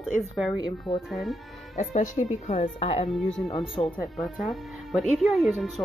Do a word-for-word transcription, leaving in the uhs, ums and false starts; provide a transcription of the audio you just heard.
Is very important, especially because I am using unsalted butter. But if you are using salt